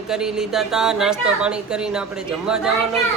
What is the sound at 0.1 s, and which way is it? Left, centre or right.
A woman's voice, centre.